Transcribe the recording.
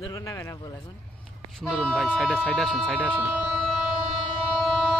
সুন্দরবন না বেনাপোল এখন? সুন্দরবন ভাই, সাইডে সাইডে আসেন, সাইডে আসেন।